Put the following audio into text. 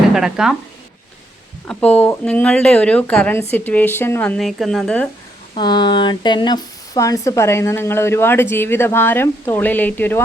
കടക്കാം. അപ്പോൾ നിങ്ങളുടെ ഒരു കറണ്ട് സിറ്റുവേഷൻ വന്നേക്കുന്നത് 10 ഓഫ് വാൻഡ്സ് പറയുന്നത് നിങ്ങൾ ഒരുപാട് ജീവിതഭാരം തോളിലേറ്റി ഒരുപാട്.